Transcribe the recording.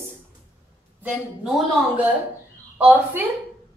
Then no longer, और फिर।